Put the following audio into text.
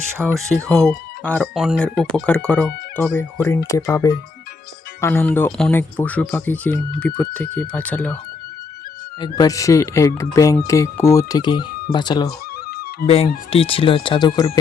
সাহসী হও আর অন্যের উপকার করো, তবে হরিণকে পাবে। আনন্দ অনেক পশু পাখিকে বিপদ থেকে বাঁচালো। একবার সে এক ব্যাঙকে কুয়ো থেকে বাঁচালো। ব্যাঙটি ছিল জাদুকর।